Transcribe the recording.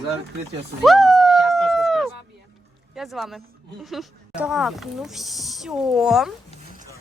За відкриття сезону. Я з вами. Так, ну все.